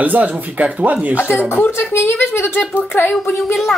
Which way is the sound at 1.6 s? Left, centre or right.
Left.